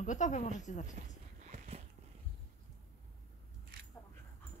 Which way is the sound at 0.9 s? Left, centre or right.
Right.